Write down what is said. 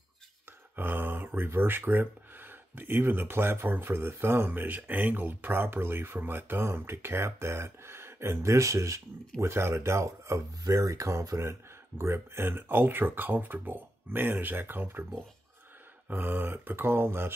Reverse grip. Even the platform for the thumb is angled properly for my thumb to cap that. And this is, without a doubt, a very confident grip and ultra comfortable. Man, is that comfortable. Pakal, not